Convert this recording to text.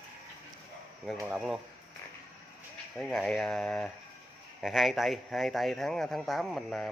Ngừng hoạt động luôn. Tới ngày 2 tây tháng 8 mình.